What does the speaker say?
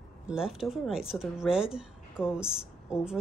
Left over right, so the red goes over.